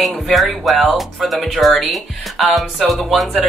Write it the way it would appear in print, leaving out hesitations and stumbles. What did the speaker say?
Very well for the majority. So the ones that are